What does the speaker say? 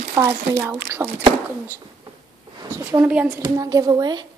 5 Riyal travel tokens. So if you want to be entered in that giveaway,